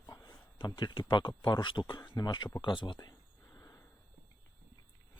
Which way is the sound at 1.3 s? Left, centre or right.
Left.